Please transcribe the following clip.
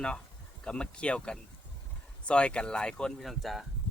เนาะ ก็มาเคี่ยวกัน ซอยกันหลายคนพี่น้องจ๋า